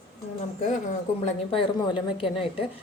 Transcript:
നമുക്ക് കുമ്പളങ്ങയും പയറും ഓലം വയ്ക്കാനായിട്ട്.